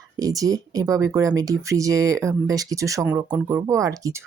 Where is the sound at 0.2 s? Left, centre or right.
Centre.